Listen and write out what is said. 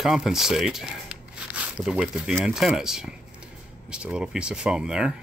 Compensate for the width of the antennas. Just a little piece of foam there.